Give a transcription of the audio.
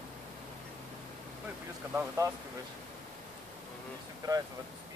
Ну и плюс, когда вытаскиваешь, все упирается в эту.